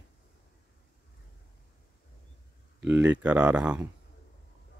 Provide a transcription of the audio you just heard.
लेकर आ रहा हूँ।